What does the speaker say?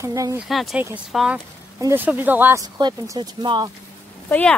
And then he's gonna take his farm. And this will be the last clip until tomorrow. But yeah.